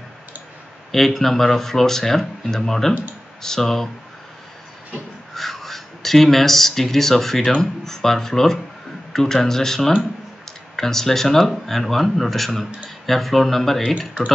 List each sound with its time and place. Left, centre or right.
0.9 s speech: centre
5.3 s speech: centre
13.9 s speech: left